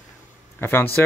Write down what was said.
I found